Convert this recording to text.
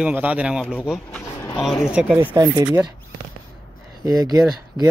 मैं बता दे रहा हूँ आप लोगों को। और ये चेक करें इसका इंटीरियर, ये गियर।